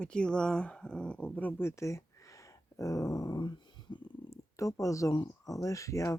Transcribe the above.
Хотіла обробити топазом, але ж я